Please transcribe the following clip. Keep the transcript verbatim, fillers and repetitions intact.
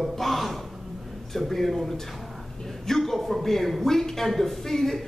Bottom to being on the top. You go from being weak and defeated.